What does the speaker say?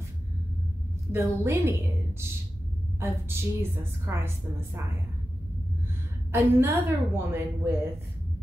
The lineage of Jesus Christ the Messiah. Another woman with